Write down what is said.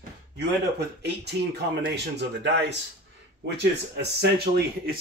You end up with 18 combinations of the dice, which is essentially, it's